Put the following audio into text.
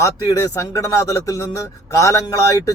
പാർട്ടിയുടെ സംഘടനാ തലത്തിൽ നിന്ന് കാലങ്ങളായിട്ട്.